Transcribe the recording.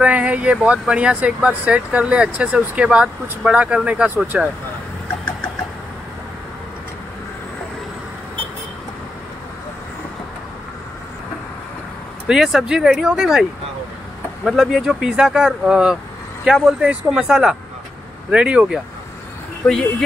रहे हैं ये बहुत बढ़िया से एक बार सेट कर ले अच्छे से, उसके बाद कुछ बड़ा करने का सोचा है। तो ये सब्जी रेडी हो गई भाई? हाँ, हो गई। मतलब ये जो पिज़्ज़ा का क्या बोलते हैं इसको, मसाला रेडी हो गया। तो ये